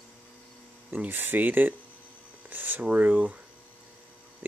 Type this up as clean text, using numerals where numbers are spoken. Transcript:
Then you feed it through the